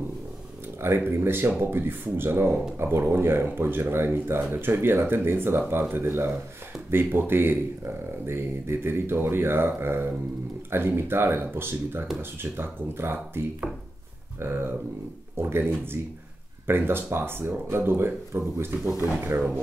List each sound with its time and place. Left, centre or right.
0.7 s speech: right
14.4 s speech: right